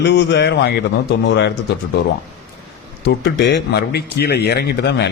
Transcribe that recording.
70,000 வாங்கிட்டு இருந்தோம் 90,000 தொட்டுட்டு வருவான். தொட்டுட்டு மறுபடியும் கீழே இறங்கிட்டு தான் மேலே.